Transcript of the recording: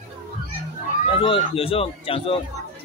他说有时候讲说。